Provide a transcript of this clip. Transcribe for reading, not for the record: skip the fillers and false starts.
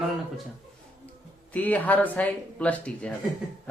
नको चहा. ती हारच आहे प्लास्टिकची हार.